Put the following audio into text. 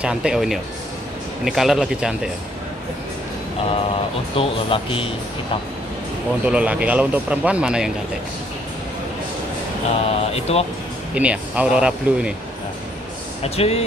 Cantik oh ini oh. Ini color lagi cantik ya. Untuk lelaki hitam. Oh, untuk lelaki. Kalau untuk perempuan mana yang cantik? Itu oh. Ini ya, Aurora Blue ini. Actually.